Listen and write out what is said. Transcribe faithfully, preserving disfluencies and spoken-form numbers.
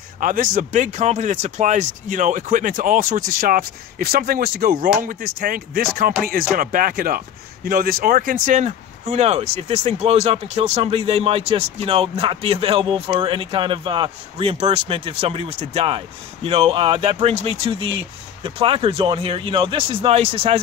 Uh, this is a big company that supplies, you know, equipment to all sorts of shops. If something was to go wrong with this tank, this company is gonna back it up. You know, this Arkinson, who knows? If this thing blows up and kills somebody, they might just, you know, not be available for any kind of uh, reimbursement if somebody was to die. You know, uh, that brings me to the, the placards on here. You know, this is nice. This has